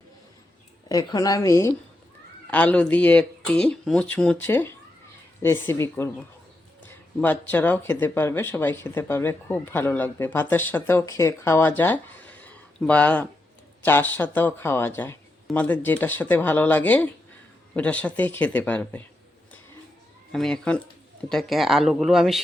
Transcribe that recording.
এখন আমি আলু দিয়ে একটি মুচমুচে রেসিপি করব। বাচ্চারাও খেতে পারবে, সবাই খেতে পারবে, খুব ভালো লাগবে। ভাতের সাথেও খেয়ে খাওয়া যায় বা চার সাথেও খাওয়া যায়। আমাদের যেটার সাথে ভালো লাগে ওটার সাথেই খেতে পারবে। আমি এখন এটাকে আলুগুলো আমি